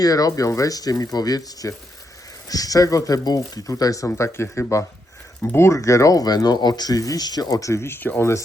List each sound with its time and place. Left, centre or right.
0.0 s speech: left